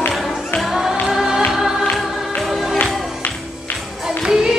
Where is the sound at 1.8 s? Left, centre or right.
Centre.